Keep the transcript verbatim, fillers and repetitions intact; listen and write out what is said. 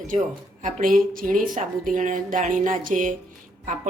જો આપણે ઝીણી સાબુદાણીના જે પાપડ.